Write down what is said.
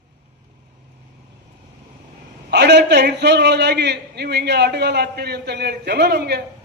ಆಡಳಿತ ಹಿಡಿಸೋದ್ರೊಳಗಾಗಿ ನೀವು ಹಿಂಗೆ ಅಡ್ಡಗಾಲ ಹಾಕ್ತೀರಿ ಅಂತ ಹೇಳಿ ಜನ ನಮ್ಗೆ.